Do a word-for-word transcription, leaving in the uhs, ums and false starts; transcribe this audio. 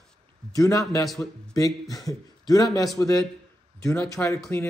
Do not mess with big, do not mess with it. Do not try to clean it.